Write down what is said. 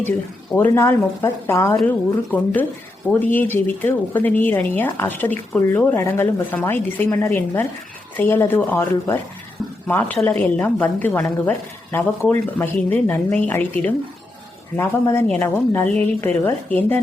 ஒரு நாள் 36 உரு கொண்டு ஓதியே ஜெபித்து உகந்து நீர் அணிய அஷ்டதிக்குள்ளோர் அடங்கலும் வசமாய் திசைமன்னர் என்பர் செயலது அருள்வர் மாற்றலர் எல்லாம் வந்து வணங்குவர் நவக்கோள் மகிழ்ந்து நன்மை அளித்திடும் நவமதன் எனவும் நல்லெழில் பெறுவர். எந்த.